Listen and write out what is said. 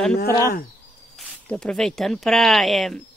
Tô aproveitando para